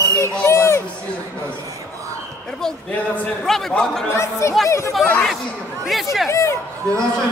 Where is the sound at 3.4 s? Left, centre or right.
Centre.